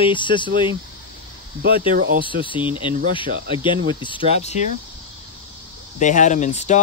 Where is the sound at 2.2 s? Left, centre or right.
Centre.